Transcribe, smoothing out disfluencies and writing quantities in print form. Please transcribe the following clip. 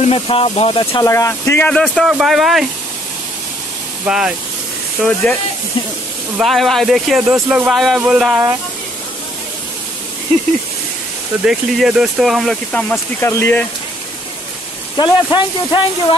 में था, बहुत अच्छा लगा। ठीक है दोस्तों, bye bye bye. तो बाय बाय। देखिए दोस्त लोग बाय बाय बोल रहा है। तो देख लीजिए दोस्तों हम लोग कितना मस्ती कर लिए। चलिए thank you, thank you.